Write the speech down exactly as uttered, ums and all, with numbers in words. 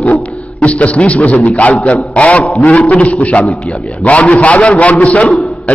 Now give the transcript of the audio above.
को इस तसलीस में से निकाल कर और रूहुल कुदस को शामिल किया गया। God the Father, God the Son।